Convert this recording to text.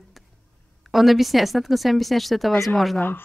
Он объясняет, Снатанка Свами объясняет, что это возможно.